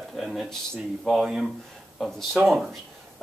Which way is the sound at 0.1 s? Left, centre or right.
Centre.